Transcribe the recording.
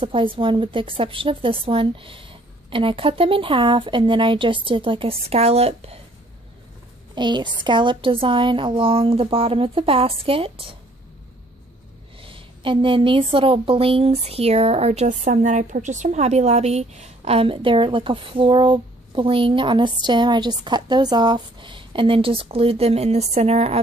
Supplies one with the exception of this one. And I cut them in half, and then I just did like a scallop design along the bottom of the basket. And then these little blings here are just some that I purchased from Hobby Lobby. They're like a floral bling on a stem. I just cut those off and then just glued them in the center of